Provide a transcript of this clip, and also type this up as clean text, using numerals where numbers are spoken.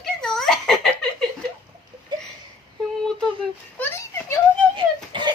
Muutadı.